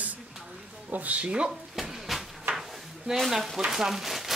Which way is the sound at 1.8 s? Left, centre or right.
Centre.